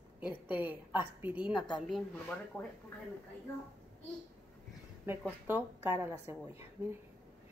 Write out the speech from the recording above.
Aspirina también. Lo voy a recoger porque se me cayó. Y me costó cara la cebolla. Miren.